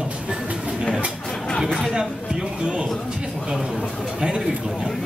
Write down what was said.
네. 그리고 최대한 비용도 최저가로 다 해드리고 있거든요.